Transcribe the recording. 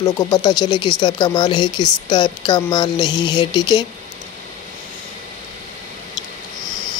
लोग को पता चले किस टाइप का माल है, किस टाइप का माल नहीं है, ठीक है।